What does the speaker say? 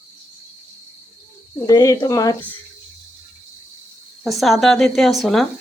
দেই তো মাছ। আচ্ছা, আদা দিতে আসো না?